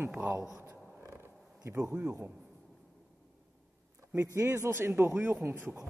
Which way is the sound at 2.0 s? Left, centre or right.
Right.